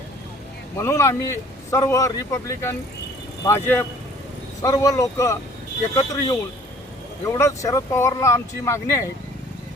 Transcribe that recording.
म्हणून आम्ही सर्व रिपब्लिकन, भाजप, सर्व लोक एकत्र येऊन एवढंच शरद पवारला आमची मागणी आहे.